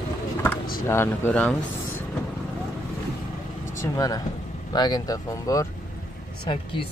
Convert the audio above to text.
Ichlarini ko'ramiz. Ichi mana magnitofon bor. 800.